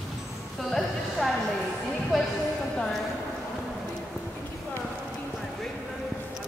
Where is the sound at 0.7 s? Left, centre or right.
Centre.